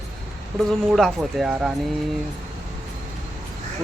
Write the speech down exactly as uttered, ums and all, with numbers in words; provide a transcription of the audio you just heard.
थोडंसं mood off होते यार आणि.